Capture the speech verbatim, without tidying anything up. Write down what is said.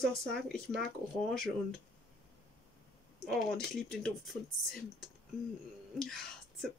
Muss auch sagen, ich mag Orange und oh, und ich liebe den Duft von Zimt. Mm, Zimt.